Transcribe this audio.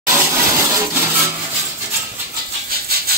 (no speech)